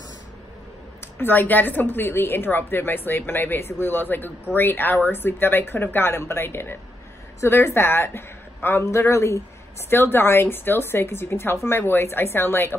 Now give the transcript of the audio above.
So like that just completely interrupted my sleep, and I basically lost like a great hour of sleep that I could have gotten, but I didn't. So there's that. I'm literally still dying, still sick, as you can tell from my voice. I sound like a